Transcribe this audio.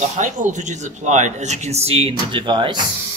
The high voltage is applied, as you can see in the device.